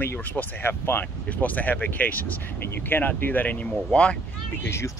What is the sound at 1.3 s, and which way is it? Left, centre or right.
Speech, left.